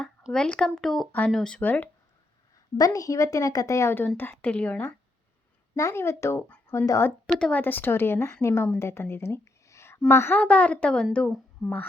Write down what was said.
Welcome to Anu's world. ಬನ್ನಿ, ಇವತ್ತಿನ ಕತೆ ಯಾವುದು ಅಂತ ತಿಳಿಯೋಣ. ನಾನಿವತ್ತು ಒಂದು ಅದ್ಭುತವಾದ ಸ್ಟೋರಿಯನ್ನು ನಿಮ್ಮ ಮುಂದೆ ತಂದಿದ್ದೀನಿ. ಮಹಾಭಾರತ ಒಂದು.